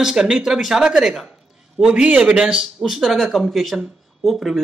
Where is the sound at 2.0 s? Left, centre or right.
Centre.